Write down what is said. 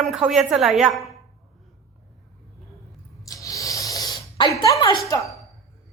खाऊया, चला या. आयता नाश्ता.